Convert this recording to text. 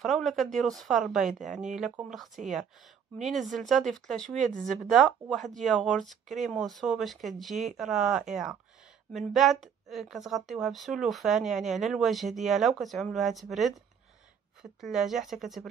ولا كديروا صفار البيض، يعني لكم الاختيار. منين نزلتها ضفت لها شوية الزبدة وواحد ياغورت كريموسو باش كتجي رائعة. من بعد كتغطيوها بسلوفان يعني على الوجه ديالها، وكتعملوها تبرد في الثلاجة حتى كتبرد.